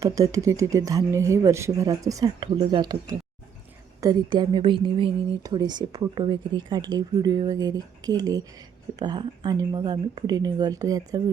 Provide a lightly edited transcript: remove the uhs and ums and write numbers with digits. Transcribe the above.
पद्धतीने तिथे धान्य हे वर्षभराचं साठवलं जात होतं. तर इथे आम्ही बहिणी बहिणींनी थोडेसे फोटो वगैरे काढले, व्हिडिओ वगैरे केले, हे पहा. आणि मग आम्ही पुढे निघालो. याचा.